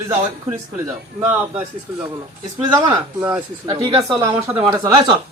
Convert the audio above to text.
যাও, এক্ষুনি স্কুলে যাও। না আব্বা, আজকে স্কুল যাবো না। স্কুলে যাবো না? না, আজকে স্কুল তা ঠিক আছে, চলো আমার সাথে মাঠে চলো। এই চল।